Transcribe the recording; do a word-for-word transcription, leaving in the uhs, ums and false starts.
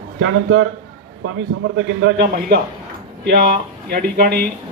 त्यानंतर स्वामी समर्थ केंद्राच्या महिला त्या या ठिकाणी.